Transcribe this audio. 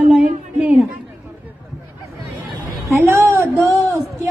বিদ্যালয়ের মেয়েরা। হ্যালো দোস্ত, কি?